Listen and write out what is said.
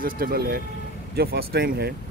Adjustable है, जो first time है।